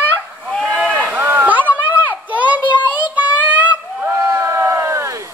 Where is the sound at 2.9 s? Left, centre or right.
Right.